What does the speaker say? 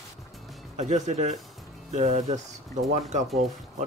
I just added the 1 cup of